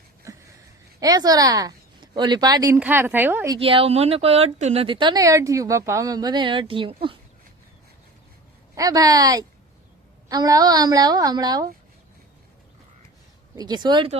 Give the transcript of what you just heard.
એ સોરા, ઓલી પાડીને ખાર થાય હો. ઈ કે આવું મને કોઈ અડતું નથી, તને અડ્યું બાપા, અમે બધાને અડ્યું. એ ભાઈ, હમણાં આવો, હમણાં આવો, હમણાં આવો. ઈ કે સોડ તો.